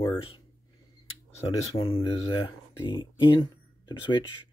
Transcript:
Wires. So this one is the in to the switch.